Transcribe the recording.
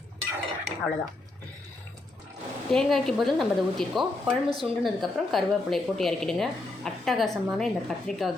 அவ்வளோதான். தேங்காய்க்கு பதில் நம்ம அதை ஊற்றிருக்கோம். குழம்பு சுண்டுனதுக்கப்புறம் கருவேப்பிலை போட்டு இறக்கிடுங்க. அட்டகாசமான இந்த கத்திரிக்காய்.